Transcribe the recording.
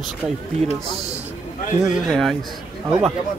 Os caipiras, R$ 15. Arroba.